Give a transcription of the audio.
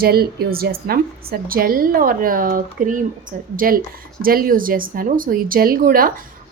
Gel use చేస్తున్నాం. So gel or cream, gel use చేస్తున్నాను. So ఈ జెల్ కూడా.